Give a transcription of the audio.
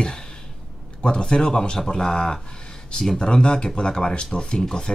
4-0, vamos a por la siguiente ronda, que pueda acabar esto 5-0.